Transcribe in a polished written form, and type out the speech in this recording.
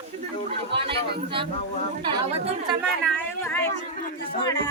अहो, तुमचा मान आहे. सोडा.